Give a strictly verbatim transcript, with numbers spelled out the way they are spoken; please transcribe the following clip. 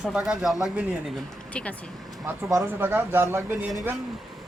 টাকা, যার লাগবে নিয়ে নেবেন। ঠিক আছে। মাত্র বারোশো টাকা, যার লাগবে নিয়ে নেবেন।